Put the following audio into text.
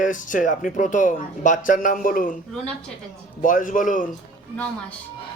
এসছে, আপনি প্রথম। বাচ্চার নাম বলুন। রোনাক চ্যাটার্জি। বয়স বলুন। 9 মাস।